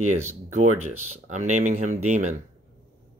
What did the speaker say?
He is gorgeous. I'm naming him Demon.